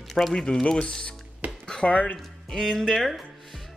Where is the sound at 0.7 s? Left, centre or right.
Left.